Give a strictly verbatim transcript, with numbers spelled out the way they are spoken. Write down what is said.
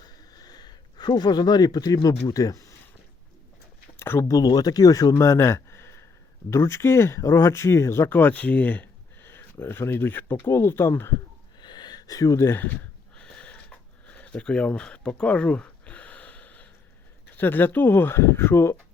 Що в фазанарії потрібно бути? Щоб було. Отакі ось у мене дручки, рогачі з акації. Ось вони йдуть по колу там всюди. Так я вам покажу. Це для того, що.